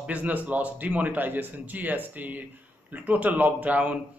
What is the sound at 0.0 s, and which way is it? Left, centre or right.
A man's voice, centre.